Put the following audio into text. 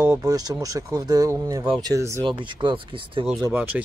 Bo jeszcze muszę, kurde, u mnie w aucie zrobić klocki z tyłu, zobaczyć.